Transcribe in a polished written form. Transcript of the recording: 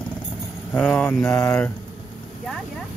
Oh no. Yeah.